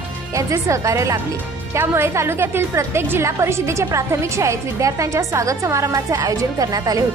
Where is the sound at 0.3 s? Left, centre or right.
Right.